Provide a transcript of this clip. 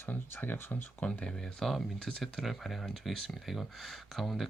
사격 선수권 대회에서 민트 세트를 발행한 적이 있습니다. 이건 가운데.